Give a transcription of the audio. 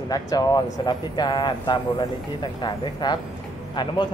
สุนัขจร สุนัขพิการตามมูลนิธิต่างๆด้วยครับ อนุโมท